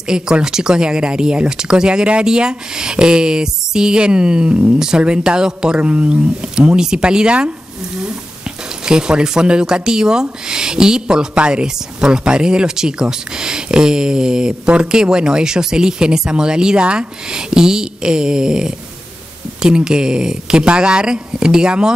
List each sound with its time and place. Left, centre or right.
0.1 s speech: centre
8.8 s speech: centre